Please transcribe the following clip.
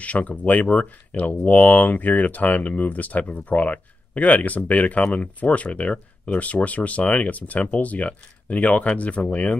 Chunk of labor and a long period of time to move this type of a product. Look at that, you got some beta common forest right there. Another sorcerer sign, you got some temples, then you got all kinds of different lands.